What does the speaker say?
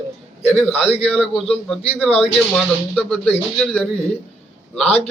కానీ రాజకీయాల కోసం ప్రతిదీ రాజకీయం మాట. ఇంత పెద్ద ఇన్సిడెంట్ జరిగి నాకే.